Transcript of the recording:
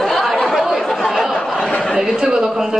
하고 있어요. 네, 유튜브도 검색.